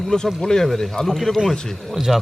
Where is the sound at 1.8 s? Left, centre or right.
Centre.